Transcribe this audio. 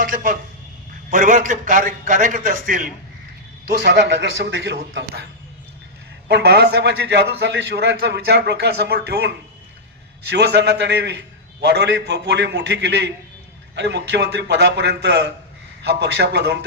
परिवारातले कार्यकर्ते असतील, तो साधा नगरसेवक देखील होत नव्हता. पण बाळासाहेबांची जादू चालली, शिवरायांचा विचार डोक्यासमोर ठेवून शिवसेना त्यांनी वाढवली, फोफवली, मोठी केली आणि मुख्यमंत्री पदापर्यंत हा पक्ष आपला जाऊन.